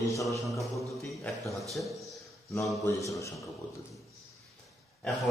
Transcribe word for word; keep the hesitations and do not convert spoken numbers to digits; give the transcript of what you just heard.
Positional সংখ্যা পদ্ধতি, একটা হচ্ছে নন পজিশনাল সংখ্যা পদ্ধতি। এখন।